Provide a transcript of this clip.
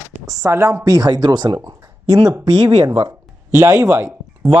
സലാം P ഹൈദ്രോസിന് ഇന്ന് PV Anwar ലൈവായി.